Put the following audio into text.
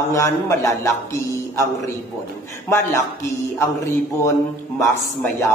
Malalaki ang ribbon. Malaki ang ribbon, mas mayaman.